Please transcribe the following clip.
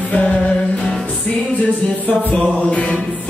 Seems as if I'm falling.